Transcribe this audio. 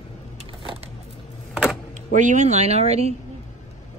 Were you in line already?